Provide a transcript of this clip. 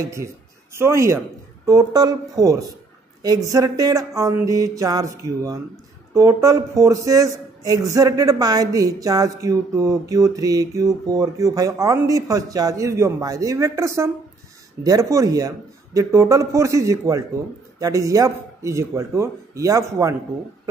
Like this. So here total force exerted on the charge Q1, total forces exerted by the charge Q2, Q3, Q4, Q5 on the first charge is given by the vector sum. Therefore here the total force is equal to, that is F is equal to F12.